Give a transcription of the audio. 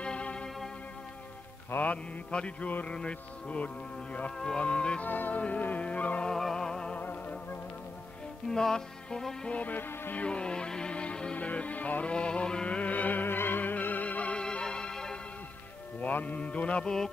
Canta di giorno e sogna quando è sera, nascono come fiori le parole. Quando una bocca.